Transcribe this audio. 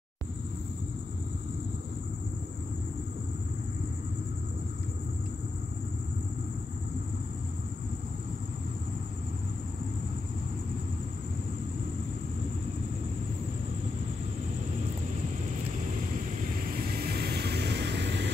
(no speech)